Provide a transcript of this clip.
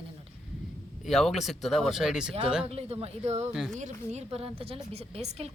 ನೋಡಿ. ಯಾವಾಗಲೂ ಸಿಗ್ತದ? ವರ್ಷ ಇಡೀ ಸಿಗ್ತದ? ಯಾವಾಗಲೂ ಇದು ನೀರು ಬರೋಂಥ ಜಲ ಬೇಸಿಗೆಲಿ.